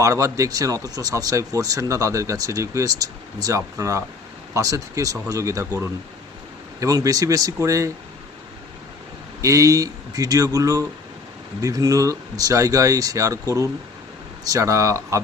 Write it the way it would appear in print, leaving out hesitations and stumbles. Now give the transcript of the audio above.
বারবার দেখছেন অথচ সাবস্ক্রাইব করছেন না, তাদের কাছে রিকোয়েস্ট যে আপনারা পাশে থেকে সহযোগিতা করুন এবং বেশি বেশি করে এই ভিডিওগুলো বিভিন্ন জায়গায় শেয়ার করুন। যারা।